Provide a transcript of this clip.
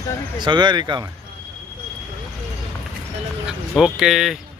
सगळं रिकाम आहे. ओके.